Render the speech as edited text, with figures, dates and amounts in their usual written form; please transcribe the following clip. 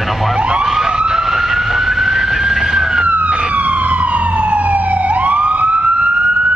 And I'm another southbound in 15215.